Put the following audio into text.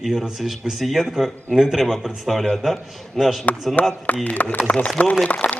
Ігор Васильович Мусієнко, не треба представляти, да? Наш меценат і засновник.